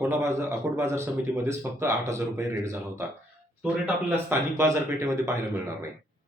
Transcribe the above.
अकोट बाजार समितीमध्येच फक्त 8,000 रुपये रेट झाला होता. तो रेट आपल्याला स्थानिक बाजारपेठेमध्ये पाहायला मिळणार नाही.